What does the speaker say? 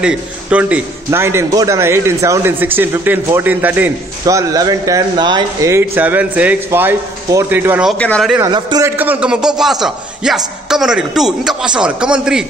20, 19, go down, 18, 17, 16, 15, 14, 13, 12, 11, 10, 9, 8, 7, 6, 5, 4, 3, 2, 1. Okay, నా ready నా? Left to right, come on, come on, go fast. Yes, come on, ready. 2, ఇంకా fast రావాలి. Come on, 3.